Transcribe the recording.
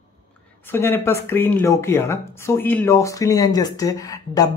So ഞാനിപ്പോൾ screen lock ചെയ്യാണ്. So ഈ ലോക്ക് സ്ക്രീനിൽ ഞാൻ ജസ്റ്റ് ഡബിൾ